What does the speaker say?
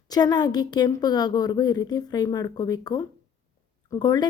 ಚೆನ್ನಾಗಿ ಕೆಂಪಗಾಗೋವರೆಗೂ ಈ ರೀತಿ ಫ್ರೈ ಮಾಡ್ಕೋಬೇಕು. ಗೋಲ್ಡನ್.